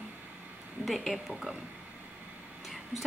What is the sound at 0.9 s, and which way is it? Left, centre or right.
Speech, centre.